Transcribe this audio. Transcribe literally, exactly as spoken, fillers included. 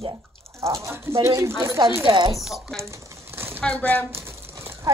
Yeah. Oh, we're doing this one first. Home brand.